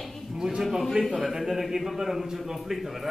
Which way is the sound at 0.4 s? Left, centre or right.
Centre.